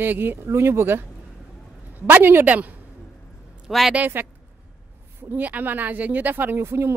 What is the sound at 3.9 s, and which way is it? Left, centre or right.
Speech, right.